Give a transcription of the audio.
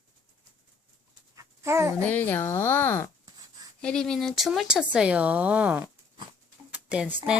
오늘요, 혜림이는 춤을 췄어요. 댄스.